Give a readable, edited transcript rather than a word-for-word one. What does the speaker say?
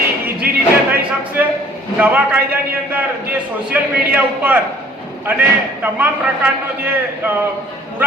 Easy રીતે થઈ શકશે. નવા કાયદાની અંદર જે સોશિયલ મીડિયા ઉપર અને તમામ પ્રકારનો જે.